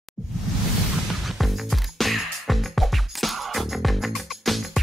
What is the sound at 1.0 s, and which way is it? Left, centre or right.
Music, centre.